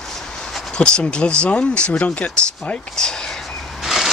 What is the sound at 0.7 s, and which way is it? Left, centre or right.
Speech, left.